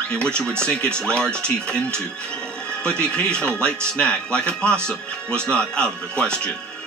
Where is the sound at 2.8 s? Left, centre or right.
Centre.